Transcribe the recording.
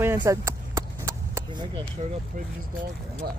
And said, When that guy showed up, played his dog and left.